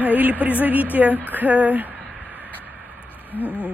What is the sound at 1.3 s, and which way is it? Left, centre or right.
Speech, right.